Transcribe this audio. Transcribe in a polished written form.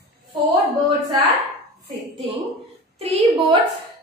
Four birds are sitting, three birds.